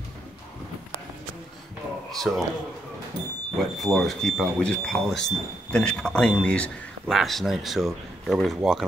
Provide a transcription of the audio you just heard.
So, wet floors keep out. We just finished polishing these last night, so everybody's walking.